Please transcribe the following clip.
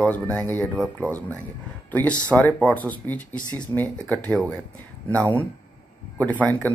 बनाएंगे या adverb clause बनाएंगे। तो ये सारे parts of speech इसी में इकट्ठे हो गए। नाउन को डिफाइन करने।